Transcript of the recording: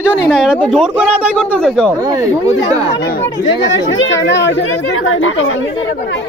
প্রয়োজনই না, এরা তো জোর করে আদায় করতেছে সব।